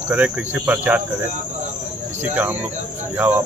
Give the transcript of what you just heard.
करे, कैसे प्रचार करे, इसी का हम लोग सुझाव।